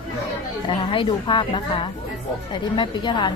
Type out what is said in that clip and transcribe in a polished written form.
แต่ให้ดูภาพนะคะ แต่ที่แม่ปิ๊กจะทาน